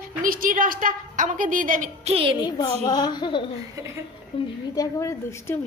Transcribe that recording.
মিষ্টির রসটা আমাকে দিয়ে দে, আমি খেয়ে নিচ্ছি। বাবা, মিমি তো একেবারে দুষ্টু।